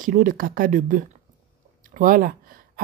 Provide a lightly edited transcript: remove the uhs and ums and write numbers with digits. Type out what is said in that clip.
Kilos de caca de bœuf. Voilà.